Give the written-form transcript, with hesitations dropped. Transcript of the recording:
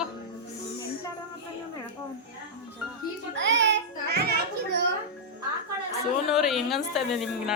ಸೋನೂರು ಹೆಂಗ ಅನ್ಸ್ತಾ ಇದೆ ನಿಮ್ಗೆ?